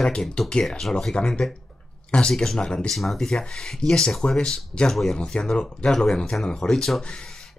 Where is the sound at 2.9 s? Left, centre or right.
Centre.